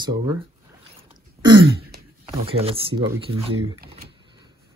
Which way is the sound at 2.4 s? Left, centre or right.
Centre.